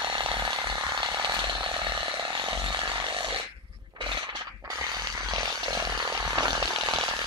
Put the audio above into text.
(no speech)